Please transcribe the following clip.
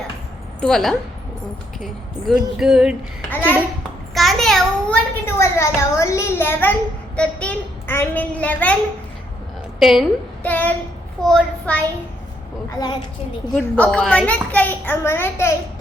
12? Okay, good good. అలా కానీ ఎవరికి 12 రాలే, only 11, 13, I mean 11, 10, 10, 4, 5 అలా వచ్చింది. Good ఒక boy. మనకి.